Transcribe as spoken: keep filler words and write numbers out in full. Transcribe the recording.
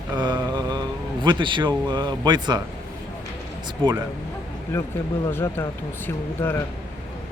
Э, вытащил э, бойца с поля. Легкое было сжато от силы удара.